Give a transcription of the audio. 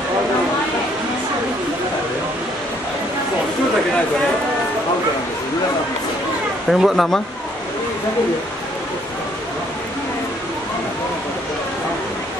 Pengen buat nama?